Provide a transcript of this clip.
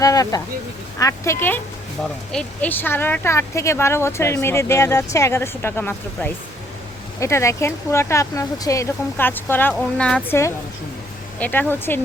সারারাটা 8 থেকে 12। এই সারারাটা 8 থেকে 12 বছরের মেয়েদের দেওয়া যাচ্ছে 1100 টাকা মাত্র প্রাইস। এটা দেখেন পুরাটা আপনার হচ্ছে এরকম কাজ করা ওড়না আছে। এটা হচ্ছে।